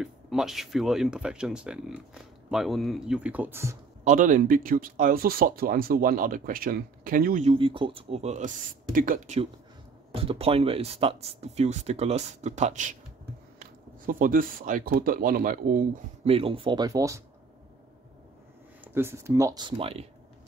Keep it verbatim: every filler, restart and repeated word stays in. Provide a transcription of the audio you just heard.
Much fewer imperfections than my own U V coats. Other than big cubes, I also sought to answer one other question. Can you U V coat over a stickered cube to the point where it starts to feel stickerless to touch? So for this, I coated one of my old Meilong four by fours. This is not my